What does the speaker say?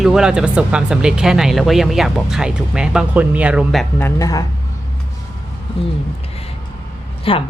รู้ว่าเราจะประสบความสำเร็จแค่ไหนเราก็ยังไม่อยากบอกใครถูกไหมบางคนมีอารมณ์แบบนั้นนะคะ ถาม